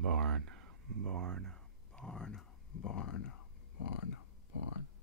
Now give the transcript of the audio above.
Barn, barn, barn, barn, barn, barn.